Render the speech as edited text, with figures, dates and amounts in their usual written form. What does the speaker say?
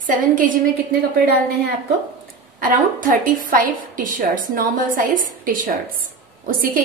7 kg में कितने कपड़े डालने हैं आपको? Around 35 T shirts, normal size T shirts. उसी के।